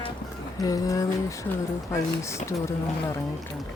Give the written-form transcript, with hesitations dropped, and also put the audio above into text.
ഏകദേശം ഒരു 5 സ്റ്റോറി നമ്മൾ ഇറങ്ങിയിട്ടുണ്ട്.